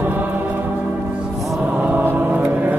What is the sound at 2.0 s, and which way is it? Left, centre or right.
Mantra, right.